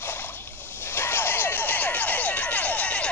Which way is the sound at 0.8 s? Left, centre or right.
Left.